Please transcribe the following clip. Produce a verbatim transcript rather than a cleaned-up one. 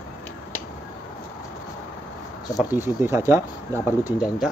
Seperti itu saja, nggak perlu diinjak-injak.